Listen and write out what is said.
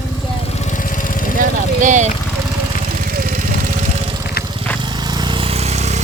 റബ്ബേ.